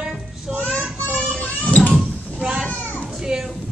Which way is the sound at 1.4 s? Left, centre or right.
Left.